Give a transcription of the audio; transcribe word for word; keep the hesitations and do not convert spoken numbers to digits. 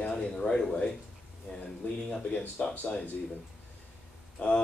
County in the right of way and leaning up against stop signs even. Uh,